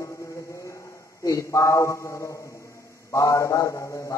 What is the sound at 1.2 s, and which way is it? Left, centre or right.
A man's voice, left.